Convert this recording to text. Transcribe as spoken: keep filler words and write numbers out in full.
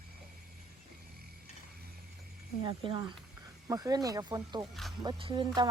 นี่ค่ะพี่น้อง เมื่อคืนนี่กับฝนตกเมื่อคืนแต่